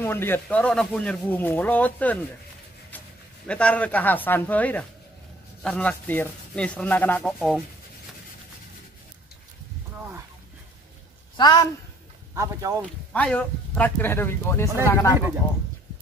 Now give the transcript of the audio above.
Mon dhiyâ toro' nabu nyerbu moloten. Lè tar ka Hasan bhâi dah. Tar nraktir, nèserna kena ko'ong. San. Apa, Cong? Ayo, traktir ada biko, nèserna kena ko'ong.